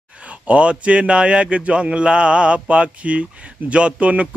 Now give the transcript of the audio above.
অচেনা এক জংলা পাখি যতন।